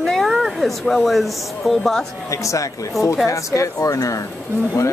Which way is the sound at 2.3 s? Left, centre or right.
Left.